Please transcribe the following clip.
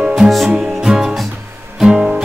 Sweetness.